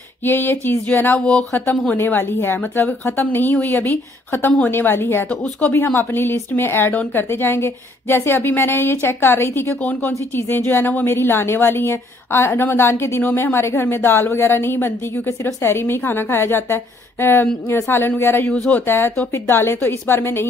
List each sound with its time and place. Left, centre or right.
0.2 s a woman's voice: left
5.3 s speech: centre
5.9 s a woman's voice: left
18.5 s speech: centre
18.9 s a woman's voice: left